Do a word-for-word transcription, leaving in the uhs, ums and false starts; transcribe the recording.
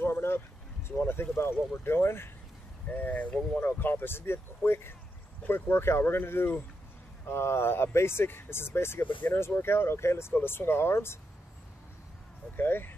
Warming up, so you wanna think about what we're doing and what we wanna accomplish. This will be a quick, quick workout. We're gonna do uh, a basic, this is basically a beginner's workout. Okay, let's go, let's swing our arms. Okay.